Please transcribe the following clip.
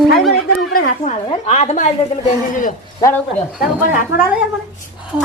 ખાલી મને એકદમ ઉપર હાથમાં આવે યાર. હા, તમે આવી તમે ટેન્શન જોજો. લાડો ઉપર, તમે ઉપર હાથમાં લાવો યાર મને.